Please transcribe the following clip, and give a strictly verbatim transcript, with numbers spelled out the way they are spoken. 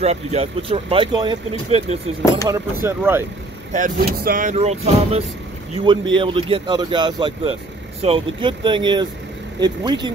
Interrupt you guys, but your Michael Anthony Fitness is one hundred percent right. Had we signed Earl Thomas, you wouldn't be able to get other guys like this. So the good thing is, if we can